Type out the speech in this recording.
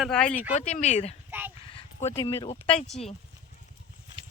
राहिली कोथिंबीर, कोथिंबीर उपटायची.